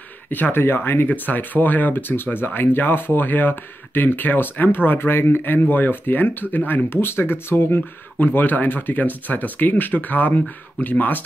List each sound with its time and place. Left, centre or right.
0.3 s speech: left
1.1 s speech: left
6.9 s speech: left